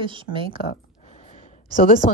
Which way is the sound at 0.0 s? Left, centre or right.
Centre.